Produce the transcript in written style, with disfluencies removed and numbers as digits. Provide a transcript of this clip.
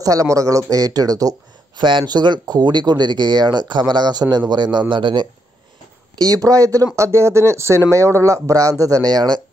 തലമുറകളും ഏറ്റെടുത്തു. ഫാൻസുകൾ കൂടിക്കൊണ്ടിരിക്കുകയാണ് കമലഹാസൻ എന്ന് പറയുന്ന നടന്. ഈ പ്രായത്തിലും അദ്ദേഹത്തിന് സിനിമയോടുള്ള ഭ്രാന്ത് തന്നെയാണ്.